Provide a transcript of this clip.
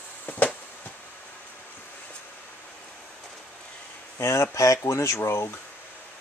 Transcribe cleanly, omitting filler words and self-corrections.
And a Paquin is Rogue.